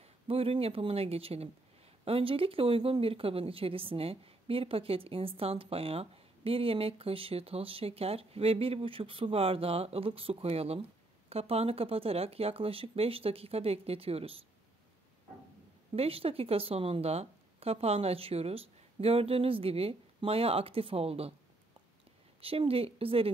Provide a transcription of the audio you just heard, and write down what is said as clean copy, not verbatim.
Buyurun yapımına geçelim. Öncelikle uygun bir kabın içerisine bir paket instant maya, 1 yemek kaşığı toz şeker ve 1,5 su bardağı ılık su koyalım. Kapağını kapatarak yaklaşık 5 dakika bekletiyoruz. 5 dakika sonunda kapağını açıyoruz. Gördüğünüz gibi maya aktif oldu. Şimdi üzerine